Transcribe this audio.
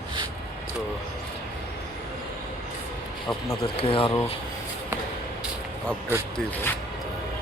তো আপনাদেরকে আরও আপডেট দিব। তো।